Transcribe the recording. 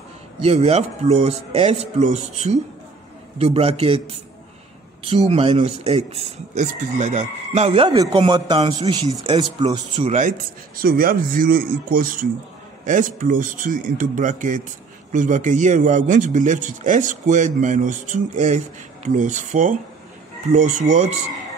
Here we have plus s plus 2, the bracket 2 minus x. Let's put it like that. Now we have a common term which is s plus 2, right? So we have 0 equals to s plus 2 into bracket, close bracket. Here we are going to be left with s squared minus 2s plus 4 plus what?